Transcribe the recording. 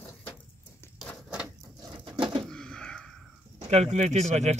Calculated budget.